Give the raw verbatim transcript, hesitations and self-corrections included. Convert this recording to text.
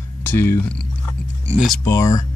to this bar.